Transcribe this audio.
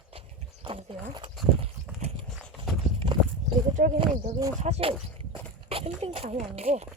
보세요. 그리고 여기는 사실 캠핑장이 아니고.